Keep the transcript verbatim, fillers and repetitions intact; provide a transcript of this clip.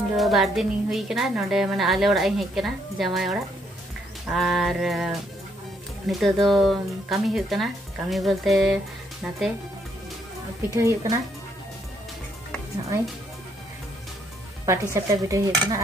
ᱫᱚ ᱵᱟᱨ ᱫᱤᱱ ᱤᱧ ᱦᱩᱭ ᱠᱟᱱᱟ ᱱᱚᱰᱮ, ᱢᱟᱱᱮ ᱟᱞᱮ ᱚᱲᱟᱜ ᱤᱧ ᱦᱮᱡ ᱠᱟᱱᱟ, ᱡᱟᱶᱟᱭ ᱚᱲᱟᱜ। ᱟᱨ ᱱᱤᱛᱚᱜ ᱫᱚ ᱠᱟᱹᱢᱤ ᱦᱩᱭᱩᱜ ᱠᱟᱱᱟ, ᱠᱟᱹᱢᱤ ᱵᱚᱞᱛᱮ ᱱᱟᱛᱮ ᱯᱤᱴᱷᱟᱹ ᱦᱩᱭᱩᱜ ᱠᱟᱱᱟ, ᱱᱚᱜᱼᱚᱭ ᱯᱟᱴᱤ ᱥᱟᱯᱴᱟ ᱯᱤᱴᱷᱟᱹ ᱦᱩᱭᱩᱜ ᱠᱟᱱᱟ।